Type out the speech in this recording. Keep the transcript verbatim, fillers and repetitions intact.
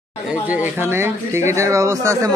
এই যে এখানে টিকিটের ব্যবস্থা আছে।